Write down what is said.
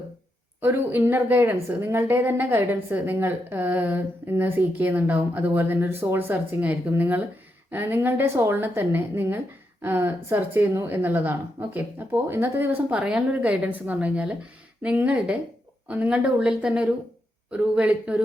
ഒരു inner guidance, നിങ്ങളുടെ തന്നെ ഗൈഡൻസ് നിങ്ങൾ ഇന്ന് സീക്ക് ചെയ്യുന്നുണ്ടാവും. അതുപോലെ തന്നെ ഒരു സോൾ സെർച്ചിങ് ആയിരിക്കും. നിങ്ങൾ നിങ്ങളുടെ സോളിനെ തന്നെ നിങ്ങൾ സെർച്ച് ചെയ്യുന്നു എന്നുള്ളതാണ്. ഓക്കെ, അപ്പോൾ ഇന്നത്തെ ദിവസം പറയാനുള്ളൊരു ഗൈഡൻസ് എന്ന് പറഞ്ഞു കഴിഞ്ഞാൽ നിങ്ങളുടെ ഉള്ളിൽ തന്നെ ഒരു.